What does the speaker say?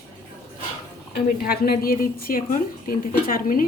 আমি ঢাকনা দিয়ে দিচ্ছি এখন 3 থেকে 4 মিনিট।